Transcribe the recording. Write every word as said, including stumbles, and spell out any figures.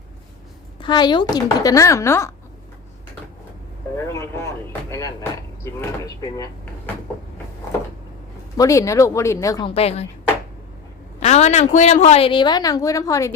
ถ้าอยุกินกินแต่น้ำเนาะ เออมันฮ้อนไอ้นั่นแหละกินมันก็สิเป็นไง บรินนะลูกบรินเด้อของแป้งเลย เอามานั่งคุยน้ำพอดีๆว่านั่งคุยน้ำพอดี